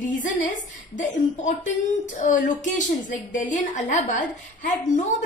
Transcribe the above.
Reason is the important locations like Delhi and Allahabad had no